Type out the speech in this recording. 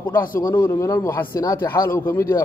Ku dhex sugan uu yidhi min almuxasinaati xaal uu ka mid yahay.